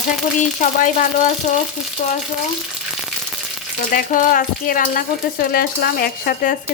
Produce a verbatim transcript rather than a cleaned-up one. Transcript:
আশা করি সবাই ভালো আছো, সুস্থ আছো। তো দেখো, আজকে রান্না করতে চলে আসলাম একসাথে। আজকে।